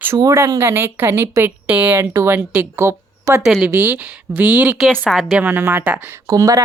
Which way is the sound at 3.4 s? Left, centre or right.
Centre.